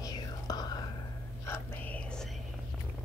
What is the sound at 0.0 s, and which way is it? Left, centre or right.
Whispering, centre.